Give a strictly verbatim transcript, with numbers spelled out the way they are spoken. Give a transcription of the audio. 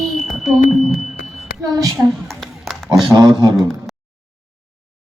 বড়। নমস্কার। অসাধারণ।